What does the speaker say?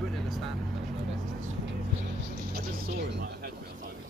I just saw him like ahead of me. I was like,